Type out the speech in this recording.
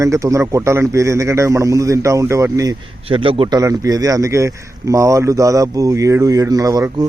ఇంకా తొందరగా కొట్టాలనిపించేది, ఎందుకంటే మన ముందు తింటా ఉంటే వాటిని షెడ్లోకి కొట్టాలనిపించేది. అందుకే మా వాళ్ళు దాదాపు 7, 7:30 వరకు.